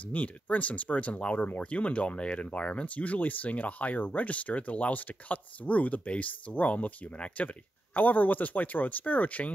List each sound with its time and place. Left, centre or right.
0.0 s speech: left